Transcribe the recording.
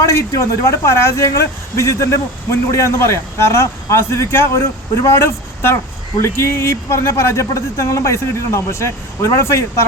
Hit വന്നു. ഒരുപാട് പരാജയങ്ങൾ വിജിത്തിന്റെ മുൻകൂടിയാണെന്ന് പറയാം. കാരണം ആസിഫിക്ക ഒരുപാട് പുള്ളിക്ക് ഈ പറഞ്ഞ പരാജയപ്പെട്ട ചിത്രങ്ങളും പൈസ കിട്ടിയിട്ടുണ്ടാവും. പക്ഷേ ഒരുപാട്.